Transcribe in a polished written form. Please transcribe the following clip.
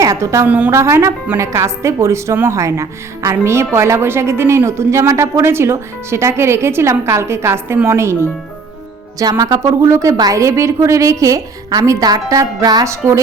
এতটাও নোংরা হয় না, মানে কাচতে পরিশ্রমও হয় না। আর মেয়ে পয়লা বৈশাখের দিন এই নতুন জামাটা পরেছিল, সেটাকে রেখেছিলাম, কালকে কাচতে মনেই নেই। জামা কাপড়গুলোকে বাইরে বের করে রেখে আমি দাঁতটা ব্রাশ করে।